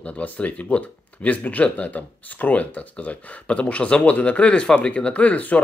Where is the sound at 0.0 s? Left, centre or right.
Left.